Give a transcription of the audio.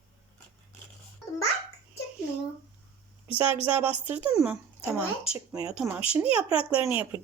Bak çıkmıyor. Güzel güzel bastırdın mı? Tamam, Evet. çıkmıyor. Tamam. Şimdi yapraklarını yapacağız.